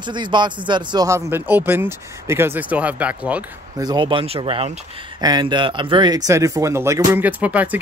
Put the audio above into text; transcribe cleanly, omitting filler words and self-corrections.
Of these boxes that still haven't been opened because they still have backlog. There's a whole bunch around, and I'm very excited for when the Lego room gets put back together.